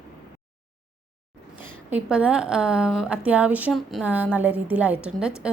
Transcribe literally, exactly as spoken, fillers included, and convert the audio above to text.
ഇപ്പോൾ അത് അത്യാവശ്യം നല്ല രീതിയിലായിട്ടുണ്ട്.